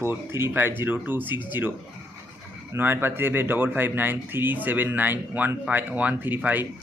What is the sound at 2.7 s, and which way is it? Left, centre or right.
Speech, right.